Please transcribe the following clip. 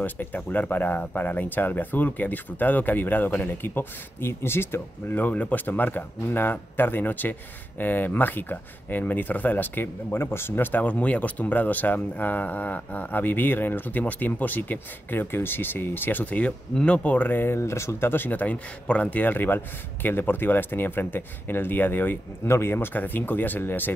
Espectacular para la hinchada albiazul, que ha disfrutado, que ha vibrado con el equipo y, insisto, lo he puesto en marca, una tarde-noche mágica en Mendizorroza, de las que, bueno, pues no estábamos muy acostumbrados a vivir en los últimos tiempos y que creo que hoy sí ha sucedido, no por el resultado, sino también por la entidad del rival que el Deportivo Alavés tenía enfrente en el día de hoy. No olvidemos que hace 5 días el